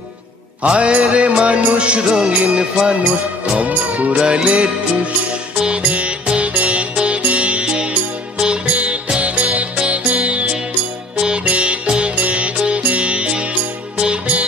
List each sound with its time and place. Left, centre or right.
0.6 s music: right
3.5 s speech: right
4.2 s music: centre